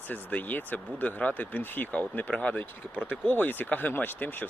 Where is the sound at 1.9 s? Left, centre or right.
Left.